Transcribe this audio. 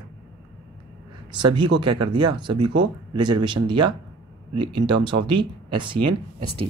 सभी को क्या कर दिया, सभी को रिजर्वेशन दिया in terms of the SC and ST।